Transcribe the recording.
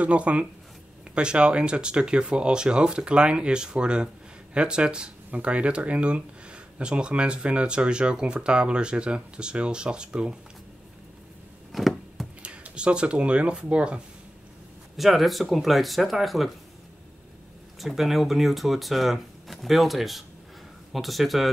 Er nog een speciaal inzetstukje voor als je hoofd te klein is voor de headset. Dan kan je dit erin doen. En sommige mensen vinden het sowieso comfortabeler zitten. Het is heel zacht spul. Dus dat zit onderin nog verborgen. Dus ja, dit is de complete set eigenlijk. Dus ik ben heel benieuwd hoe het beeld is. Want er zitten